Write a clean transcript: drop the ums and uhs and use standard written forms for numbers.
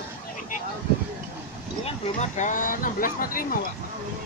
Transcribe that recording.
Ini kan belum ada 1645, Pak.